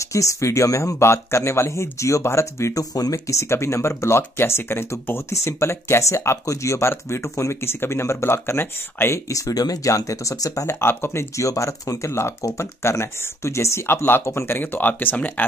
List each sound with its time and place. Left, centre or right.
0.0 s speech: left
2.8 s speech: left
9.3 s speech: left
11.3 s speech: left